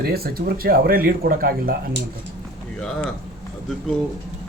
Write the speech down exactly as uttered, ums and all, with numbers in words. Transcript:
ಸಚಿವರು ಅವರೇ ಲೀಡ್ ಕೊಡೋಕ್ಕಾಗಿಲ್ಲ ಅನ್ನುವಂಥದ್ದು. ಈಗ ಅದಕ್ಕೂ.